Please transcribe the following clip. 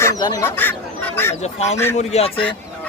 আমি জানি না। এই যে ফার্মি মুরগি আছে।